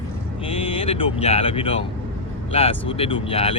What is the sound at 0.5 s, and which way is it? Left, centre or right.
Speech, centre.